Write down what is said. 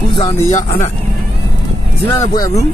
Uzani ya ana. Zimana bwe bru.